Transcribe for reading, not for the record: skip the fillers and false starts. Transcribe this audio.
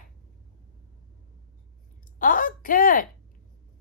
All good.